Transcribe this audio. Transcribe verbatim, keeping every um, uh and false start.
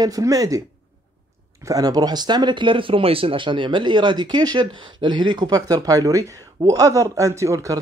في المعدة. فأنا بروح استعمل clarithromycin عشان يعمل لي eradication لل Helicobacter pylori و other anti ulcer.